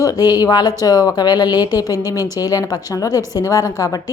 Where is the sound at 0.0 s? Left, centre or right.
Left.